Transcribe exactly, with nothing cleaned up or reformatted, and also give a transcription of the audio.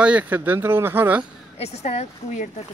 Es que dentro de unas horas Esto estará cubierto.